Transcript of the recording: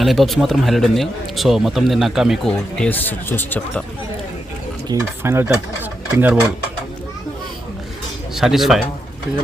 Lollipops మాత్రం highlight ఉంది. So మొత్తం తిన్నాక మీకు టేస్ట్ చూసి చెప్తా. ఈ final touch finger bowl satisfy.